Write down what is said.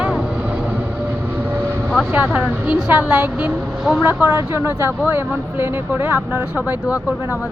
অসাধারণ। ইনশাল্লাহ একদিন ওমরা করার জন্য যাব এমন প্লেনে করে। আপনারা সবাই দোয়া করবেন আমাদের।